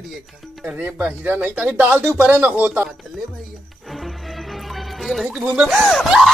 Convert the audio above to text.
देखा। अरे बहिरा नहीं, तनी डाल दे ऊपर न होता। ले भैया। ये नहीं कि भूमि।